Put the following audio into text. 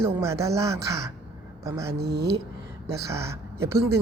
ลงมาด้านล่างค่ะ ประมาณนี้นะคะ อย่าเพิ่งดึง